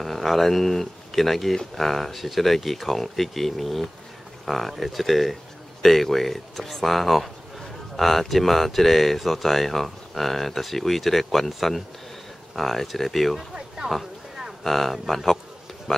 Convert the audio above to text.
啊，咱今仔日啊是这个2012年啊的这个8月13吼。啊，这马这个所在吼，就是为这个关山啊的一个庙，吼，啊万福。